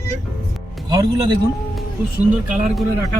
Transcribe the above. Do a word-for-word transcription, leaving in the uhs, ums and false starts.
ঘরগুলো দেখুন, খুব সুন্দর কালার করে রাখা।